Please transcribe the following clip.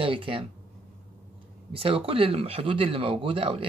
كام؟ بيساوي كل الحدود اللي موجودة أو.